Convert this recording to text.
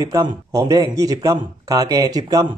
กรัม หอมแดง 20 กรัม ข่าแก่ 10 กรัม